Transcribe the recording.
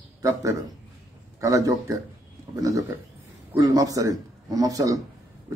Tappere. Kala jokke, ko ɓe no jokke. Kullu mafsalin, mo mafsal.